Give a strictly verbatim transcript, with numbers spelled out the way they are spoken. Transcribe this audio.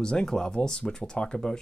Zinc levels, which we'll talk about.